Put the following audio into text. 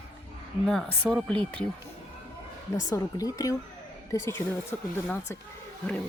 На 40 літрів. На 40 літрів 1911 гривень.